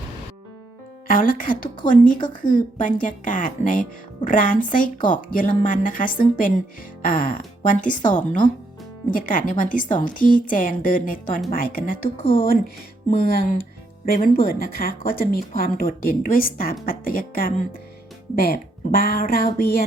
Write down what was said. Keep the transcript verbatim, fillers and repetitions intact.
เอาละค่ะทุกคนนี่ก็คือบรรยากาศในร้านไส้กรอกเยอรมันนะคะ ซึ่งเป็น วันที่สองเนาะบรรยากาศในวันที่สองที่แจงเดินในตอนบ่ายกันนะทุกคน เมืองเรเวนเวิร์ดนะคะ ก็จะมีความโดดเด่นด้วยสถาปัตยกรรม แบบบาราเวีย